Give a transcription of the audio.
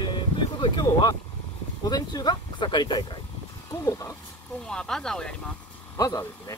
ということで今日は午前中が草刈り大会、午後が？午後はバザーをやります。バザーですね。